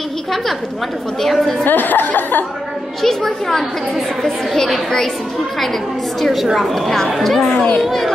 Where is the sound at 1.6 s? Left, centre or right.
Left.